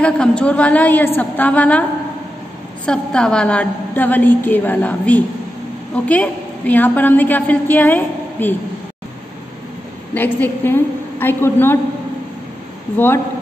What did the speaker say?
कमजोर वाला या सप्ताह वाला? सप्ताह वाला, डबल ई के वाला, वीक। ओके, तो यहाँ पर हमने क्या फिल किया है? वीक। नेक्स्ट देखते हैं, I could not what.